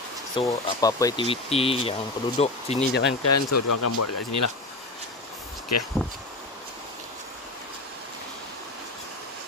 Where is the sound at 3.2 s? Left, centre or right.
Left.